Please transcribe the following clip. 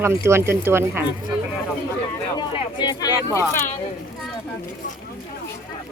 ลำจวนจวนจวนค่ะ แม่บอก